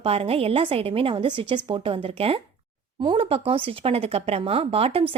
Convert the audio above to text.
பாருங்கள், எல்லா சைடுமே நான் வந்து ஸ்டிச்சஸ் போட்டு வந்திருக்கேன். 3 பக்கம் ஸ்டிச் பண்ணதுக்கப்புறமா பாட்டம்.